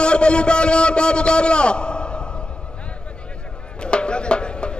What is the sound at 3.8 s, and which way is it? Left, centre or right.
Music, left.